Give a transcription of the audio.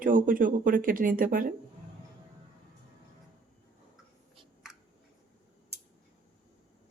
চৌকো চৌকো করে কেটে নিতে পারেন।